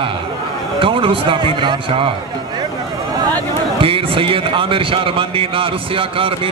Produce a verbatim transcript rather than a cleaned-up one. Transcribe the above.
कौन रुसदा पी इमरान शाह? पीर सैयद आमिर शाह रमानी ना रुसिया कर।